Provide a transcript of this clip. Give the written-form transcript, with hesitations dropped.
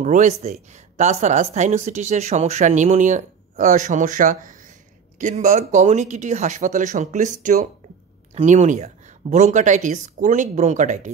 রয়েছে। তাছাড়া সাইনোসাইটিসের সমস্যা, নিউমোনিয়া সমস্যা কিংবা কমিউনিটি হাসপাতালে সংশ্লিষ্ট pneumonia, bronchitis, chronic bronchitis.